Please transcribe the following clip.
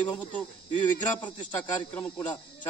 వైభవంతో ఈ విగ్రహ ప్రతిష్ఠ కార్యక్రమం కూడా.